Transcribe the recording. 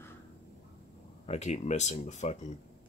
I keep missing the fucking